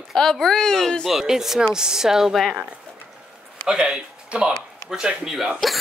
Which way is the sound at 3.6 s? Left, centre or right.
Centre.